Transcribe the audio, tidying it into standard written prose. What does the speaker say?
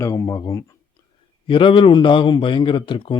ஆகும். இரவில் உண்டாகும் பயங்கரத்திற்கும்.